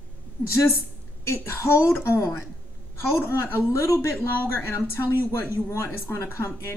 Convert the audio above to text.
Just hold on. Hold on a little bit longer, and I'm telling you what you want is going to come in.